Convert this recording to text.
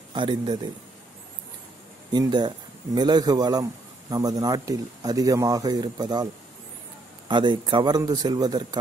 அறிந்தது. இந்த மிளகு வளம் நமது நாட்டில் அதிகமாக இருப்பதால் அதை கவர்ந்து செல்வதற்காக.